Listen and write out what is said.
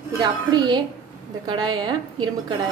இது அப்படியே இந்த கடாயை, இரும்பு கடாயை.